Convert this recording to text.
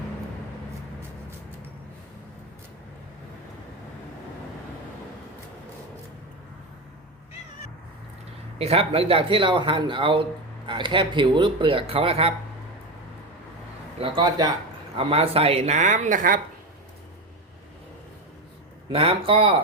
นี่ครับหลังจากที่เราหั่นเอาแค่ผิวหรือเปลือกเขานะครับ เราก็จะเอามาใส่น้ำนะครับ น้ำก็